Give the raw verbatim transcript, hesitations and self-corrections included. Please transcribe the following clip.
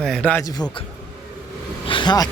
Rajbhog.